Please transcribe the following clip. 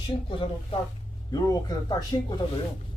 신고서도 딱 요렇게 해서 딱 신고서도요.